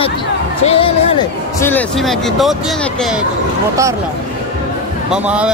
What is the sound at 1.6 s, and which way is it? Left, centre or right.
Speech, centre.